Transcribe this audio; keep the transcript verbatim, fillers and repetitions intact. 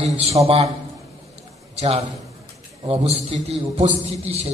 সমান যার অবস্থিতি উপস্থিতি সেই।